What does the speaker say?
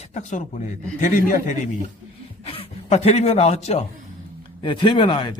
세탁소로 보내야 돼. 대림이야, 대림이. 봐, 대림이가 나왔죠? 네, 대림이가 나와야 돼.